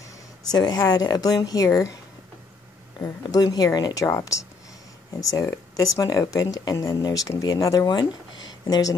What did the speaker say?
So it had a bloom here, or a bloom here, and it dropped. And so this one opened, and then there's going to be another one, and there's